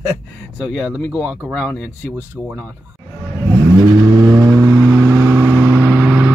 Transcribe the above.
So yeah, let me go walk around and see what's going on.